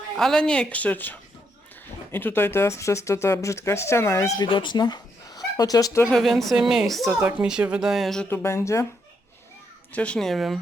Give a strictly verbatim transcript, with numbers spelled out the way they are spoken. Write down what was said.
Ale nie krzycz. I tutaj teraz przez to ta brzydka ściana jest widoczna. Chociaż trochę więcej miejsca, tak mi się wydaje, że tu będzie. Chociaż nie wiem.